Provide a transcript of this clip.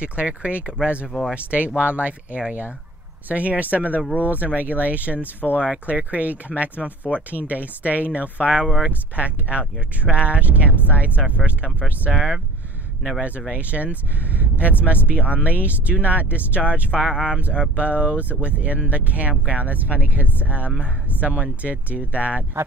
To Clearcreek Reservoir State Wildlife Area. So here are some of the rules and regulations for Clear Creek. Maximum 14-day stay, no fireworks, pack out your trash, campsites are first come, first serve, no reservations. Pets must be on leash. Do not discharge firearms or bows within the campground. That's funny because someone did do that.